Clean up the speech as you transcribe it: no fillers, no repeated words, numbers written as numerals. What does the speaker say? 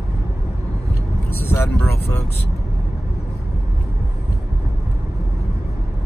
This is Edinburgh, folks.